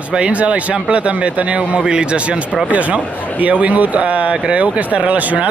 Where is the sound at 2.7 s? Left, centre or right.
Right.